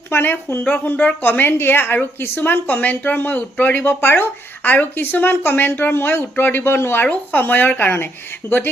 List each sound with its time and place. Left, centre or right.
0.1 s a woman's voice: left
0.6 s a woman's voice: left